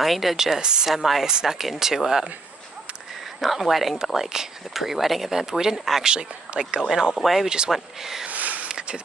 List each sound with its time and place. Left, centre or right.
0.0 s speech: centre
0.6 s speech: centre
0.8 s speech: centre
3.3 s speech: centre; by 6.8 s right
7.2 s speech: centre
7.4 s speech: centre
8.3 s a sound: right
8.6 s a sound: right